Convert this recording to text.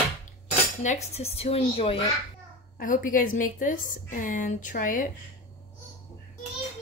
Next is to enjoy it. I hope you guys make this and try it.